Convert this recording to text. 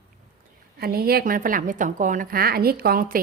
อันนี้แยกมันฝรั่งเป็นสองกองนะคะ อันนี้กองเศ